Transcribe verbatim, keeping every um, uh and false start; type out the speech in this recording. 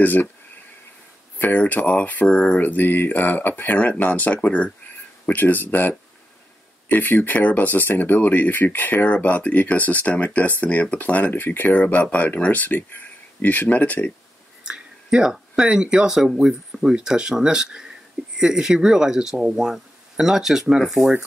Is it fair to offer the uh, apparent non sequitur, which is that if you care about sustainability, if you care about the ecosystemic destiny of the planet, if you care about biodiversity, you should meditate. Yeah, and you also, we've, we've touched on this, if you realize it's all one, and not just metaphorically,